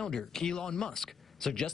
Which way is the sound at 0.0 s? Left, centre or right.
Centre.